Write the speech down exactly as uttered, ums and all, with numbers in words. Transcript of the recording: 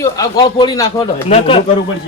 આ ગોળ ફોડી નાખો તો. નકર કરવું પડશે.